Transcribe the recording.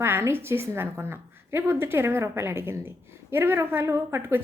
బాగానే ఇచ్చేసింది అనుకున్నాం. రేపు పొద్దుట 20 రూపాయలు అడిగింది. 20 రూపాయలు పట్టుకొచ్చి.